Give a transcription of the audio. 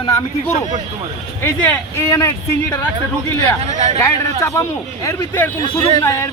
না, আমি কি করবো? এই যে এই এনে সিনজিটা রাখছে রুগী লিয়া, গাড়িটা চাপামু, এর ভিতরে কোনো সুযোগ নাই। এর।